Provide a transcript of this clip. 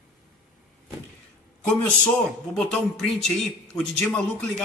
Começou, vou botar um print aí, o DJ Maluco ligar.